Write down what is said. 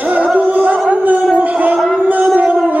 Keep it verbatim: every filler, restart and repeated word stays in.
أشهد أن محمدا.